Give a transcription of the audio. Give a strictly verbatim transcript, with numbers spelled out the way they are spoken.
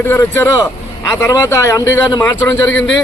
గారు వచ్చారో ఆ తర్వాత ఎండి గారిని మార్చడం జరిగింది.